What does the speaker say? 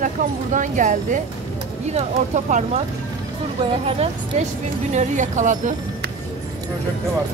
Rakam buradan geldi. Yine orta parmak Turgo'ya hemen 5000 binörü yakaladı. Projekte var.